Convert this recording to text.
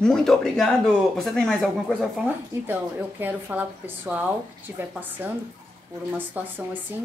Muito obrigado. Você tem mais alguma coisa a falar? Então, eu quero falar pro pessoal que estiver passando por uma situação assim.